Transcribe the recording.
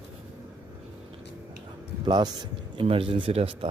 Plus emergency রাস্তা।